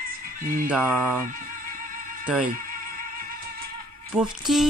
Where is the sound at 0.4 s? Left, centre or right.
Right.